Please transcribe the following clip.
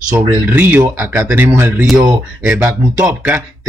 Sobre el río. Acá tenemos el río Bakhmutovka.